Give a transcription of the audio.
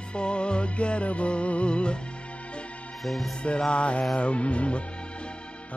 Forgettable thinks that I am.